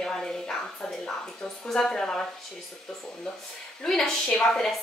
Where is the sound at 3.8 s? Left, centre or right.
Centre.